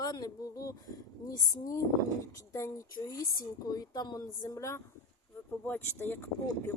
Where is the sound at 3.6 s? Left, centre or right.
Left.